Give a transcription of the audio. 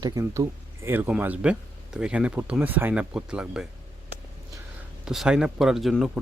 এটা কিন্তু এরকম আসবে। তো এখানে প্রথমে সাইন আপ করতে লাগবে। তো সাইন আপ করার জন্য।